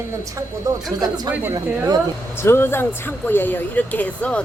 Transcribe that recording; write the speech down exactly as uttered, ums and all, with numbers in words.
있는 창고도 저장 창고도 창고를 한번 보여드릴게요. 보여드릴게요. 저장 창고예요. 이렇게 해서.